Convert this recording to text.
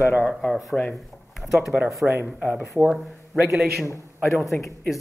About our frame. I've talked about our frame before. Regulation, I don't think is